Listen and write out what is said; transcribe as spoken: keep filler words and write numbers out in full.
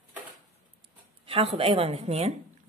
حاخذ أيضا اثنين.